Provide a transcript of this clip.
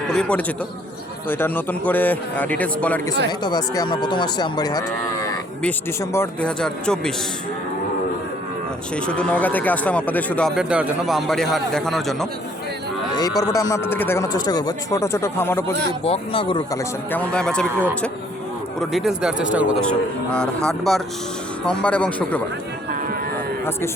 খুবই পরিচিত। তো এটা নতুন করে ডিটেলস বলার কিছু নেই। তবে আজকে আমরা প্রথম আসছি আমবাড়ি হাট, 20 ডিসেম্বর 2024। সেই শুধু নওগাঁ থেকে আসলাম আপনাদের শুধু আপডেট দেওয়ার জন্য বা আমবাড়ি হাট দেখানোর জন্য। এই পর্বটা আমরা আপনাদেরকে দেখানোর চেষ্টা করবো ছোট ছোট খামার উপযোগী বকনা গরুর কালেকশন, কেমন দামে বেচা বিক্রি হচ্ছে পুরো ডিটেলস দেওয়ার চেষ্টা করবো দর্শক। আর হাটবার সোমবার এবং শুক্রবার, আজকে।